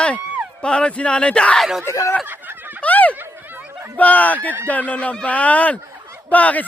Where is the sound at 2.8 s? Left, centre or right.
Left.